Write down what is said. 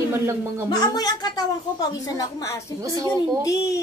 Man lang mga Maamoy ang katawan ko, pawisan ako, maasim. Pero Yung asawa yun ko. hindi.